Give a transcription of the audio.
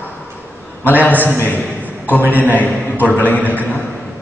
മലയാള സിനിമയിൽ കൊമേഡിയനായി ഇപ്പോൾ വിളങ്ങി നിൽക്കുന്ന.